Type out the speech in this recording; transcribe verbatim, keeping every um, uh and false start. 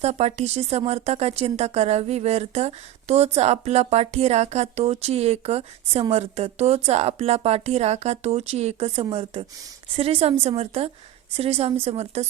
पाठीशी समर्था का चिंता करावी व्यर्थ. तोच आपला पाठीराखा तोची एक समर्थ. तोच आपला पाठीराखा तोची एक समर्थ. श्री स्वामी समर्थ. श्री स्वामी समर्थ.